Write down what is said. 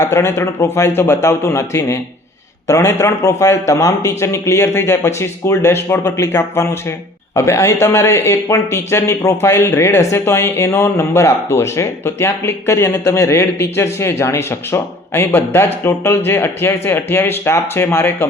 આ ત્રણે ત્રણ પ્રોફાઇલ તો બતાવતું નથી ને. ત્રણે ત્રણ પ્રોફાઇલ તમામ ટીચરની ક્લિયર થઈ જાય પછી સ્કૂલ ડેશબોર્ડ પર ક્લિક આપવાનું છે. હવે અહીં તમારે એક પણ ટીચરની પ્રોફાઇલ રેડ હશે તો અહીં એનો નંબર આપતું હશે, તો ત્યાં ક્લિક કરી અને તમે રેડ ટીચર છે એ જાણી શકશો. અહીં બધા જ ટોટલ જે 28 28 સ્ટાફ છે મારે.